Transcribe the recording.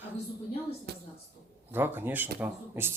А ви зупинялись на знак стоп? Да, конечно, да.